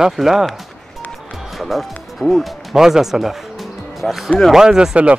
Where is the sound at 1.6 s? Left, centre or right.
Centre.